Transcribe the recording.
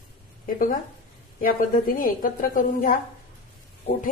हे बघा, या पद्धतीने एकत्र करून घ्या. कुठे.